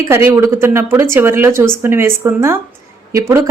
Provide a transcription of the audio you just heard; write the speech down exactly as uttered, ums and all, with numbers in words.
Curry ఉడుకుతున్నప్పుడు చివరిలో చూసుకుని వేసుకుందాం. ఇప్పుడు.